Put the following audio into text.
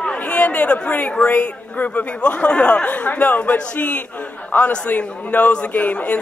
Handed a pretty great group of people. No, but she honestly knows the game.